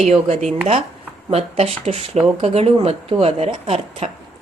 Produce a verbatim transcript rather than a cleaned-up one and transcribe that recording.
ಯೋಗದಿಂದ ಮತ್ತಷ್ಟು ಶ್ಲೋಕಗಳು ಮತ್ತು ಅದರ ಅರ್ಥ.